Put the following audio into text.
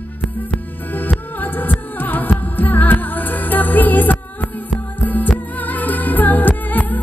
พ่อฉันชอบฟังข่าวฉันกับพี่สาวไม่สนใจ ฟังเพลง